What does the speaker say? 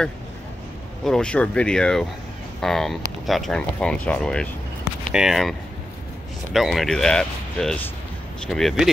A little short video without turning my phone sideways, and I don't want to do that because it's gonna be a video.